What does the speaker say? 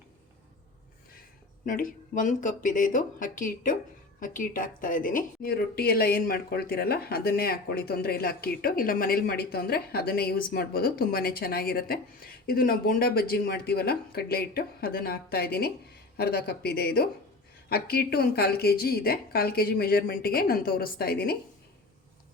ನೋಡಿ, 1 ಕಪ್ ಇದೆ ಇದು ಅಕ್ಕಿ ಹಿಟ್ಟು. ಅಕ್ಕಿ ಹಿಟ್ಟು ಹಾಕ್ತಾಯಿದ್ದೀನಿ. ನೀವು ರೊಟ್ಟಿ ಎಲ್ಲ ಏನು ಮಾಡ್ಕೊಳ್ತೀರಲ್ಲ, ಅದನ್ನೇ ಹಾಕ್ಕೊಳ್ಳಿ, ತೊಂದರೆ ಇಲ್ಲ. ಅಕ್ಕಿ ಹಿಟ್ಟು ಇಲ್ಲ ಮನೇಲಿ ಮಾಡಿತ್ತು ಅಂದರೆ ಅದನ್ನೇ ಯೂಸ್ ಮಾಡ್ಬೋದು, ತುಂಬಾ ಚೆನ್ನಾಗಿರುತ್ತೆ. ಇದು ನಾವು ಬೋಂಡಾ ಬಜ್ಜಿಗೆ ಮಾಡ್ತೀವಲ್ಲ ಕಡಲೆ ಹಿಟ್ಟು, ಅದನ್ನು ಹಾಕ್ತಾಯಿದ್ದೀನಿ. ಅರ್ಧ ಕಪ್ ಇದೆ ಇದು. ಅಕ್ಕಿ ಹಿಟ್ಟು ಒಂದು 1/4 ಕೆಜಿ ಇದೆ. 1/4 ಕೆಜಿ ಮೆಜರ್ಮೆಂಟಿಗೆ ನಾನು ತೋರಿಸ್ತಾ ಇದ್ದೀನಿ.